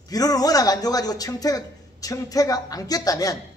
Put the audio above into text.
비료를 워낙 안 줘가지고 청태가 안 깼다면.